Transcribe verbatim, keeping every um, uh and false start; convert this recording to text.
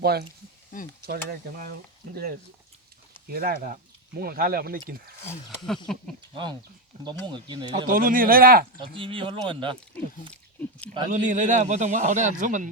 บ่อย ตอนนี้ได้จะมามันจะได้ กินได้ครับมุงหลังคาแล้วมันได้กิน เอ้าบ่มุ่งก็กินเลย เอาตัวรุ่นนี้เลยนะ เอาทีวีมันลงกันเด้อ เอารุ่นนี้เลยนะบ่ต้องมาเอาได้อันซุมัน